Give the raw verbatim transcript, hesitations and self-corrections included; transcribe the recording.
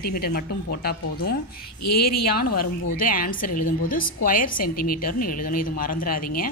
Centimetre மட்டும் போட்டால் போதும். ஏரியான்னு வரும்போது ஆன்சர் எழுதும்போது ஸ்கொயர் சென்டிமீட்டர்னு எழுதணும். இது மறந்துடாதீங்க.